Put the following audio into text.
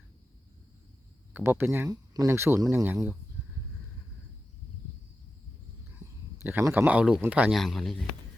ก็บ่เป็นหยัง มันยังสูนมันยังหยังอยู่ อยากให้มันเข้ามาเอาลูกมันพาย่างคนนี้